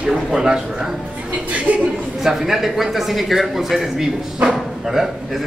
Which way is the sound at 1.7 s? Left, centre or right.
Right.